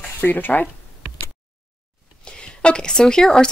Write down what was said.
for you to try. Okay, so here are